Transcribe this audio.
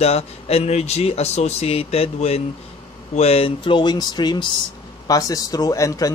The energy associated when flowing streams passes through entrance.